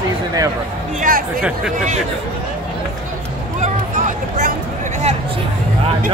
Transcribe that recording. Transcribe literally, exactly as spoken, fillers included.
Season ever. Yes, it really is. Whoever thought the Browns would have had a chance? I know.